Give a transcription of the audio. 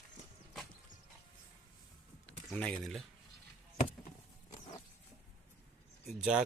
ఉన్నాయి కదా దీనిలో. జాక్.